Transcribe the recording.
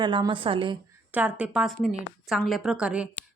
आपल्याला मसाले 4 ते 5 मिनिट चांगल्या प्रकारे.